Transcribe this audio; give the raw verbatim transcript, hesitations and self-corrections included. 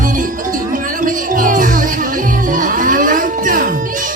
นี่นี่องค์หญิงมาแล้วพระเอกเอกฉากแรกเลย มาแล้วจ้า